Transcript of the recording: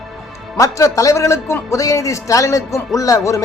மற்ற தலைவர்களுக்கும் உதயநிதி ஸ்டாலினுக்கும் உள்ள ஒரு